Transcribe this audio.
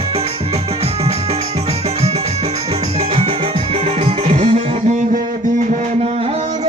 దిగో దిగో దిగో.